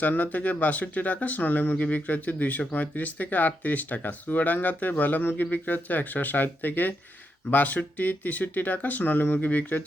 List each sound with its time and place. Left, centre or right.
0.0 s speech: left